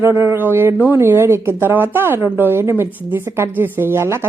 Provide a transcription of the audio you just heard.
నూనె వేడెక్కిన తర్వాత 2 ఎండుమిర్చి తీసి కట్ చేసి వేయాల.